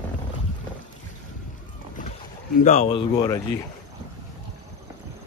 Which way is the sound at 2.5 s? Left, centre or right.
Left.